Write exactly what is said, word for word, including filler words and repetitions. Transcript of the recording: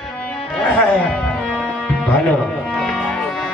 ভালো।